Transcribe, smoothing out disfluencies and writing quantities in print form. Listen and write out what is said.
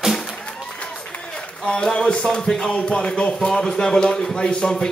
Oh, that was something old by the Godfathers. Now we'd like to play something.